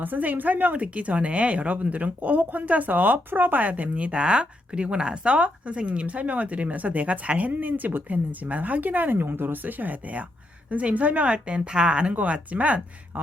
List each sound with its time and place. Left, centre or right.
0.0 s speech: right
3.2 s speech: right
12.1 s speech: right